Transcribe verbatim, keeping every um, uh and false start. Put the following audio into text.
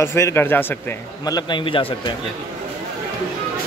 और फिर घर जा सकते हैं, मतलब कहीं भी जा सकते हैं फिर।